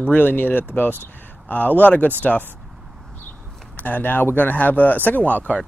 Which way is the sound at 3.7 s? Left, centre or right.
Left.